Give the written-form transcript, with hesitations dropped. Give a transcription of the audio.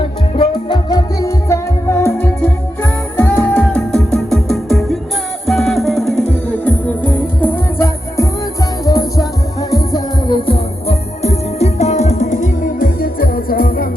โปรดฟังคำที่ใจมาไม่ถึงข้างใน ถึงหน้าตาไม่ดีแต่ฉันก็มีหัวใจหัวใจของฉันให้เธอได้จองบอกในสิ่งที่ตอนนี้ไม่มีแค่เธอเท่านั้น